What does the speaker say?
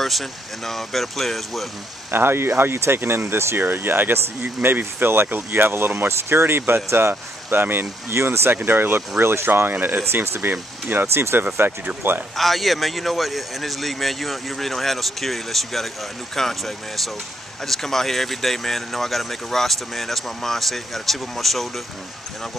Person and a better player as well. Now, how are you taking in this year? Yeah, I guess you maybe feel like you have a little more security, but I mean, you in the secondary look really strong, and it seems to be, you know, it seems to have affected your play. Yeah, man. You know what? In this league, man, you really don't have no security unless you got a new contract, man. So I just come out here every day, man, and know I got to make a roster, man. That's my mindset. Got a chip on my shoulder, and I'm going.